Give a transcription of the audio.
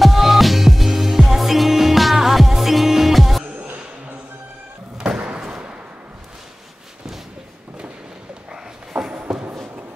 Passing.